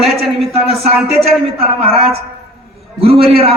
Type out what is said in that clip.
निमित्तानं, सांगतेच्या निमित्तानं महाराज गुरुवर्य.